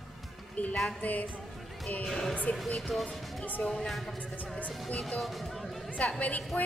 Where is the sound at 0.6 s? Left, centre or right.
Left.